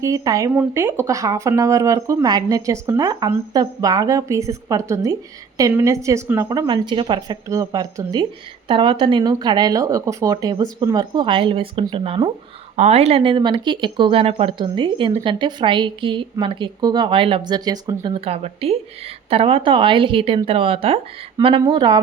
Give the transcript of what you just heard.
Time ఉంటే ఒక half an hour వరకు మ్యాగ్నేట్ చేసుకున్న అంత బాగా పీసెస్ పడుతుంది. 10 మినిట్స్ చేసుకున్నా కూడా మంచిగా పర్ఫెక్ట్గా పడుతుంది. తర్వాత నేను కడాయిలో ఒక 4 టేబుల్ స్పూన్ వరకు ఆయిల్ వేసుకుంటున్నాను. ఆయిల్ అనేది మనకి ఎక్కువగానే పడుతుంది, ఎందుకంటే ఫ్రైకి మనకి ఎక్కువగా ఆయిల్ అబ్జర్వ్ చేసుకుంటుంది కాబట్టి. తర్వాత ఆయిల్ హీట్ అయిన తర్వాత మనము రా